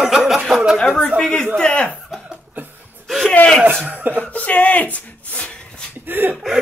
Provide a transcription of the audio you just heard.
Everything is death! Shit! Shit!